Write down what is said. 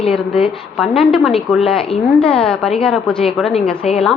இருந்து 12 மணிக்குள்ளே இந்த பரிகார பூஜையை கூட நீங்கள் செய்யலாம்.